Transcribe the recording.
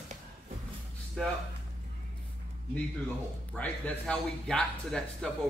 Step, knee through the hole, right? That's how we got to that step over.